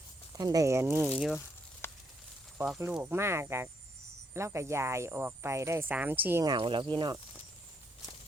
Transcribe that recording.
ท่านใดอันนี้อยู่ ออกลูกมากอะ เราก็ยายออกไปได้สามสี่เหงาแล้วพี่น้อง